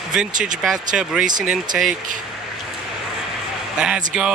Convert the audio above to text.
Vintage bathtub racing intake. Let's go.